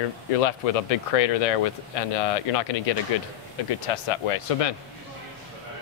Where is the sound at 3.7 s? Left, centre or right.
Left.